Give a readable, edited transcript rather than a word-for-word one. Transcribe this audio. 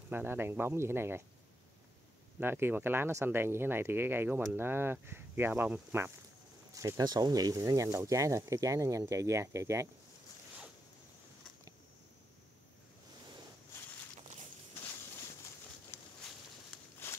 Nó đã đèn bóng như thế này rồi. Đó, khi mà cái lá nó xanh đen như thế này thì cái cây của mình nó ra bông mập, thì nó sổ nhị thì nó nhanh đậu trái thôi, cái trái nó nhanh chạy ra chạy trái.